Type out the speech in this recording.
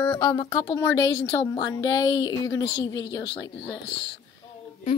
A couple more days until Monday, you're gonna see videos like this.